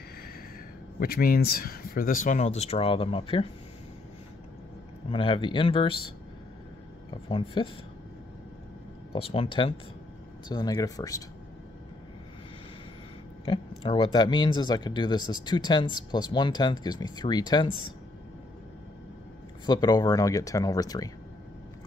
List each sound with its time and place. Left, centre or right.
0.9 s speech: left
5.1 s speech: centre
7.2 s speech: centre
9.1 s speech: centre
13.5 s speech: centre
19.6 s speech: centre